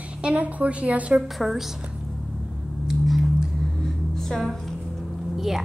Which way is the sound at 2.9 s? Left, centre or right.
Centre.